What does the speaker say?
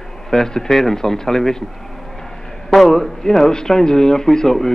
First appearance on television. Well, you know, strangely enough, we thought we were